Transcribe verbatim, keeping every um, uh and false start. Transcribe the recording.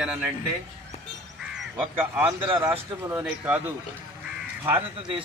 అంటే ఒక్క ఆంధ్ర రాష్ట్రంలోనే కాదు, భారతదేశ.